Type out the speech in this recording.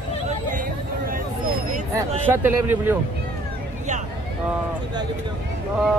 Okay, alright. So it's like... Saya люблю. Yeah. Тебя люблю.